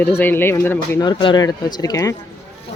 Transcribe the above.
டிசைன்லேயே வந்து நமக்கு இன்னொரு கலரும் எடுத்து வச்சுருக்கேன்.